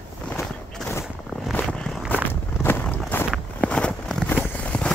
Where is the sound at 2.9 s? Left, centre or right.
Left.